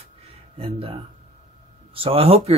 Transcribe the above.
And so I hope you're